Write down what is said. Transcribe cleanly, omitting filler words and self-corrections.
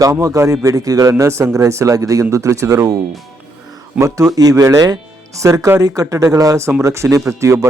ಕಾಮಗಾರಿ ಬೇಡಿಕೆಗಳನ್ನು ಸಂಗ್ರಹಿಸಲಾಗಿದೆ ಎಂದು ತಿಳಿಸಿದರು. ಮತ್ತು ಈ ವೇಳೆ ಸರ್ಕಾರಿ ಕಟ್ಟಡಗಳ ಸಂರಕ್ಷಣೆ ಪ್ರತಿಯೊಬ್ಬ.